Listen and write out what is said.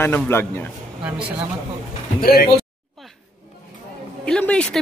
Ng vlog niya. Maraming salamat po. Ilan ba yung step?